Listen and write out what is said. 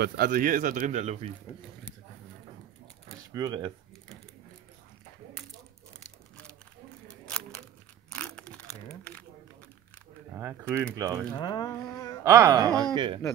Also hier ist er drin, der Luffy. Ich spüre es. Ah, grün, glaube ich. Ah, okay.